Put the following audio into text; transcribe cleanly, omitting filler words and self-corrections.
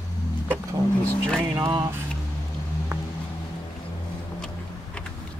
Pull this drain off.